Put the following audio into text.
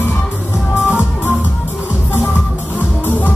(no speech)